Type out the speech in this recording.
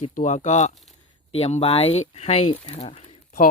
กี่ตัวก็เตรียมไว้ให้ พอ